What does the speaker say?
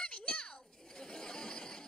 Mommy, no!